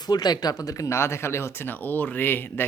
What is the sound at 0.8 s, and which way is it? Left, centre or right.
Speech, left.